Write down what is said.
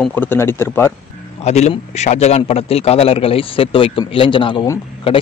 கொடுத்து நடித்திருப்பார். அதிலும் ஷாஜகான் படத்தில் காதலர்களை சேர்த்து வைக்கும் இளைஞனாகவும்,